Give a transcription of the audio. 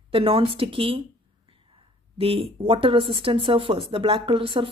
The non-sticky, the water resistant surface, the black color surface.